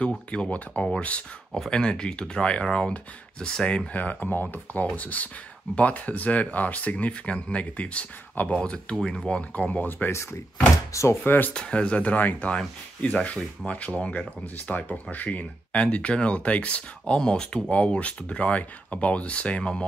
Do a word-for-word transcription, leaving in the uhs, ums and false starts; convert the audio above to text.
two kilowatt hours of energy to dry around the same uh, amount of clothes. But there are significant negatives about the two in one combos basically. So first, uh, the drying time is actually much longer on this type of machine, and it generally takes almost two hours to dry about the same amount.